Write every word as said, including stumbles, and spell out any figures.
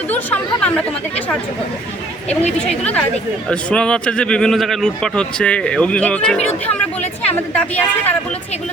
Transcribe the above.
দূর সম্ভব আমরা তোমাদেরকে সাহায্য করবো এবং এই বিষয়গুলো তারা দেখবে। আর শোনা যাচ্ছে যে বিভিন্ন জায়গায় লুটপাট হচ্ছে, অগ্নিসংযোগ হচ্ছে। এগুলোর বিরুদ্ধে আমরা বলেছি, আমাদের দাবি আছে, তারা বলেছে এগুলো।